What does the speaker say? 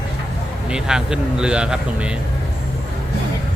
นี่ทางขึ้นเรือครับตรงนี้